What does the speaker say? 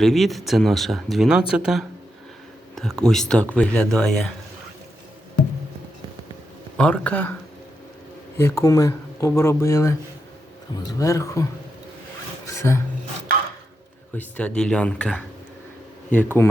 Привіт, це наша 12-та. Так, ось так виглядає арка, яку ми обробили. Там зверху все. Так, ось ця ділянка, яку ми